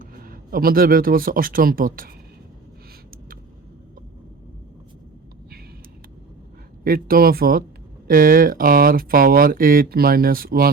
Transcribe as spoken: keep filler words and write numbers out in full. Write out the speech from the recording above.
আপনাদের বের করতে বলছে অষ্টম পদ, এইটতম পদ A R power eight minus one.